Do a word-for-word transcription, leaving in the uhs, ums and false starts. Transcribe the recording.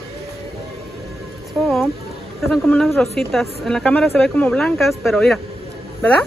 So, estas son como unas rositas. En la cámara se ve como blancas, pero mira, ¿verdad?